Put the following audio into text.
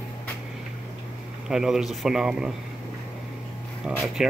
I know there's a phenomena. I can't